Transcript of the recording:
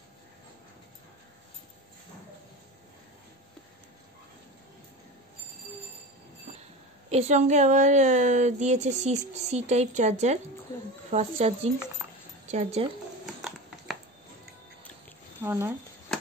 এর সঙ্গে আবার দিয়েছে C type charger, fast charging charger Honor.